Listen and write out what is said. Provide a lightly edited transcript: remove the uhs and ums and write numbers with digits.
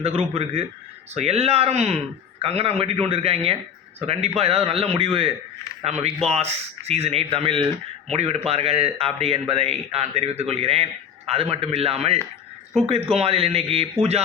இந்த குரூப் இருக்குது. ஸோ எல்லாரும் கங்கணம் கட்டிட்டு கொண்டு இருக்காங்க. ஸோ கண்டிப்பாக ஏதாவது நல்ல முடிவு நம்ம Bigg Boss season 8 Tamil முடிவெடுப்பார்கள் அப்படி என்பதை நான் தெரிவித்துக் கொள்கிறேன். அது மட்டும் இல்லாமல் குக் வித் கோமாளியில் இன்னைக்கு பூஜா.